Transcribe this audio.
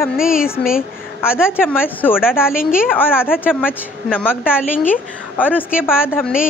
हमने इसमें आधा चम्मच सोडा डालेंगे और आधा चम्मच नमक डालेंगे और उसके बाद हमने।